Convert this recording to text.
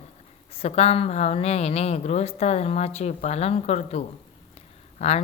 सकाम भावनेने गृहस्थधर्माचे पालन करतो. आणि.